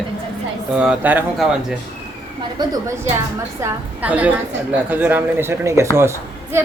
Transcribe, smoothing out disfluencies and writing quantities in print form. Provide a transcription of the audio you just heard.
તો તારે શું ખાવાનું છે? મારે બધું, ભજીયા, મરસા, ખજૂર, એટલે ખજૂર આમલીની ચટણી કે સોસ? જે.